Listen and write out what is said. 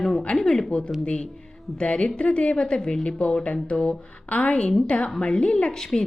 అని వెళ్ళిపోతుంది. దరిద్ర దేవత వెళ్ళిపోవటంతో ఆ ఇంట మళ్ళీ లక్ష్మీ.